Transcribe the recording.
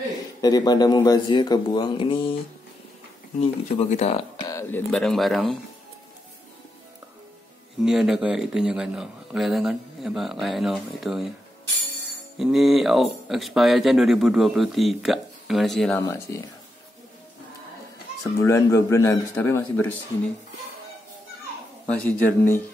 Daripada mubazir kebuang. Ini coba kita lihat barang-barang. Ini ada kayak itunya kan, no. Kelihatan kan? Ya Pak, kayak no itunya. Ini oh, expirednya 2023, masih lama sih ya. Sebulan 2 bulan habis, tapi masih bersih ini. Masih jernih.